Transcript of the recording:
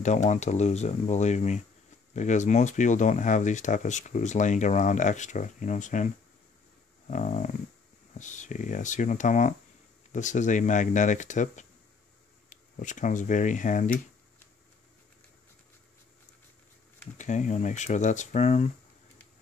Don't want to lose it, believe me, because most people don't have these type of screws laying around extra, you know what I'm saying? Let's see, yeah, see what I'm talking about? This is a magnetic tip, which comes very handy. Okay, you want to make sure that's firm.